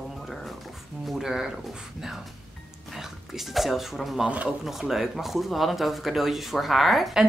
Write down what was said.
Moeder of moeder of nou, eigenlijk is dit zelfs voor een man ook nog leuk. Maar goed, we hadden het over cadeautjes voor haar. En